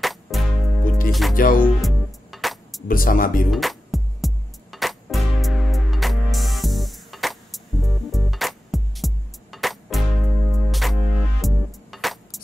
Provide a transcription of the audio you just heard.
Putih hijau bersama biru.